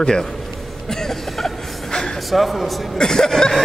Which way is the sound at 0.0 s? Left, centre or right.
Centre.